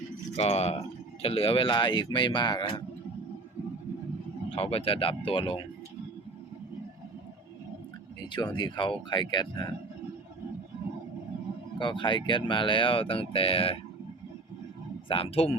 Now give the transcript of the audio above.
ก็จะเหลือเวลาอีกไม่มากนะ เขาก็จะดับตัวลง ในช่วงที่เขาคายแก๊สนะ ก็คายแก๊สมาแล้วตั้งแต่ 3 ทุ่ม